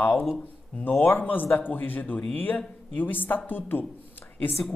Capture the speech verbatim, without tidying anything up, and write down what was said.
Paulo, normas da Corregedoria e o Estatuto. Esse